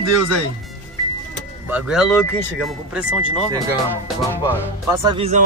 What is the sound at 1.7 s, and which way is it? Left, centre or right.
Speech, centre.